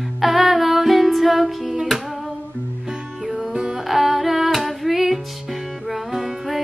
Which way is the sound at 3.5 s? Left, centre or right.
Right.